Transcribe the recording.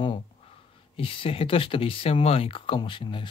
下手したら1000万いくかもしれないです。